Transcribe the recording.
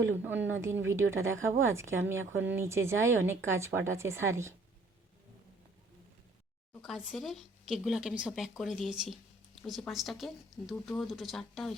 চলুন অন্যদিন ভিডিওটা দেখাবো। আজকে আমি এখন নিচে যাই, অনেক কাজ পাটাছে সারি। তো কাজ সেরে কেকগুলোকে আমি সব প্যাক করে দিয়েছি। ওই যে 5টা কেক, দুটো দুটো চারটা, ওই।